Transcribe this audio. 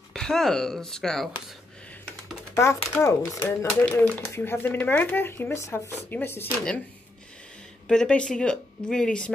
Pearls, girls. Bath pearls, and I don't know if you have them in America. You must have seen them. But they're basically got really